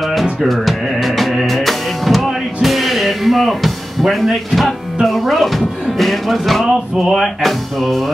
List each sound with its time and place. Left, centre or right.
0.1 s music: centre
5.0 s speech: centre